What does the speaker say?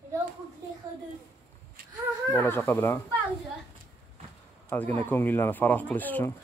Bola chaqa bilan ozgina ko'ngillarni farroh qilish uchun.